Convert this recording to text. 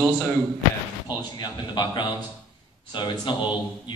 Also polishing the app in the background, so it's not all.